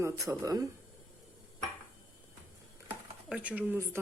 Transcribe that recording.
Atalım. Acurumuzdan.